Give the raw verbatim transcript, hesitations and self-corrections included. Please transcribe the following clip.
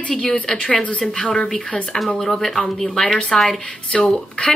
To use a translucent powder because I'm a little bit on the lighter side, so kind